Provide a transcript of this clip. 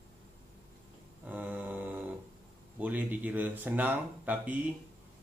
Boleh dikira senang, tapi